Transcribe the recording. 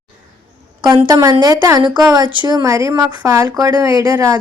కొంతమంది అయితే అనుకోవచ్చు, మరి మాకు ఫాల్ కూడా వేయడం రాదు.